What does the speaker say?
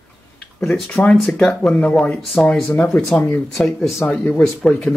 But it's trying to get one the right size, and every time you take this out, you risk breaking